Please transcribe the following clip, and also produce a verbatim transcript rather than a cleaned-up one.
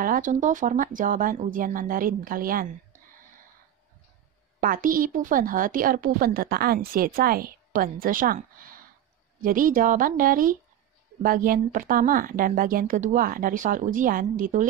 Adalah contoh format jawaban ujian Mandarin kalian. 把第一部分和第二部分的答案写在本子上。Jadi jawaban dari bagian pertama dan bagian kedua dari soal ujian ditulis.